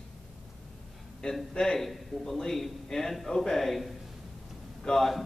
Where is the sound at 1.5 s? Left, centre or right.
Centre.